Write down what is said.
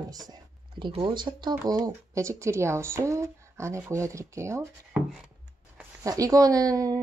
있어요. 그리고 챕터북 매직 트리하우스 안에 보여드릴게요. 자, 이거는